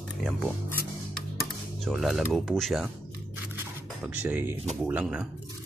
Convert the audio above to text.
Ayan po. So lalago po siya pag siya ay magulang na.